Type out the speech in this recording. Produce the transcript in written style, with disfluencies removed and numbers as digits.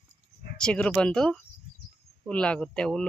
ಚಿಗುರು ಬಂದು ಹುಲ್ಲಾಗುತ್ತೆ. ಹುಲ್ಲು.